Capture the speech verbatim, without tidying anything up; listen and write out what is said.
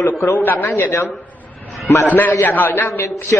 លោកគ្រូដឹងណាញាតិញោម មួយថ្នាក់យ៉ាងហោចណាស់មានខ្ជិល។